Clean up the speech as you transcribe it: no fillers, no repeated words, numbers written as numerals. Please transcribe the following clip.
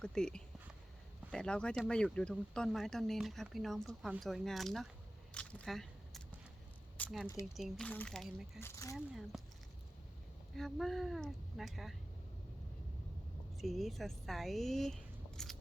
กติ แต่เราก็จะมาหยุดอยู่ตรงต้นไม้ต้นนี้นะคะ พี่น้องเพื่อความสวยงามเนาะ นะคะ งามจริง ๆ พี่น้องจ๋าเห็นไหมคะงามงาม งามมากนะคะ สีสดใส